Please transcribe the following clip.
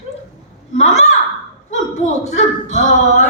Mama, pu po küzü ba.